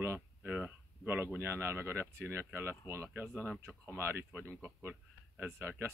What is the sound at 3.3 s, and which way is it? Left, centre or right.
Speech, centre.